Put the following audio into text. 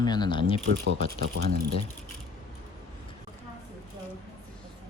하면은 안 예쁠 것 같다고 하는데. ค่าสิบโล50%